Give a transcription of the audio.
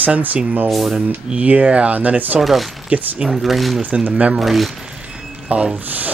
Sensing mode, and yeah, and then it sort of gets ingrained within the memory of